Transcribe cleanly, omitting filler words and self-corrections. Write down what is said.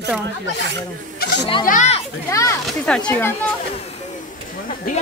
Ya. Sí está chido.